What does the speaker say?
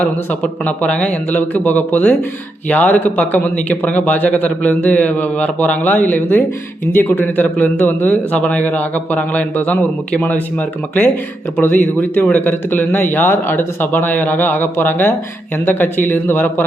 வந்து சப்போர்ட் பண்ண போகிறாங்க, எந்த அளவுக்கு போக போகுது, யாருக்கு பக்கம் வந்து நிற்க போகிறாங்க, பாஜக தரப்புலேருந்து வர போகிறாங்களா இல்லை வந்து இந்திய கூட்டணி தரப்புலேருந்து வந்து சபாநாயகர் ஆக போகிறாங்களா என்பதுதான் ஒரு முக்கியமான விஷயமா இருக்குது மக்களே. தற்பொழுது இது குறித்து உங்களுடைய கருத்துக்கள் என்ன? யார் அடுத்த சபாநாயகராக ஆக போகிறாங்க, எந்த கட்சியிலிருந்து வர போகிறாங்க?